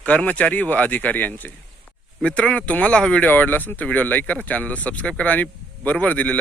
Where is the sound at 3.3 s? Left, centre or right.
Left.